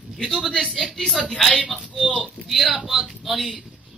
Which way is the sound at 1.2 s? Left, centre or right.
Left.